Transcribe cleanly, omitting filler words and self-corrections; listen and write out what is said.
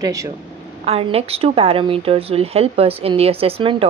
Pressure. Our next two parameters will help us in the assessment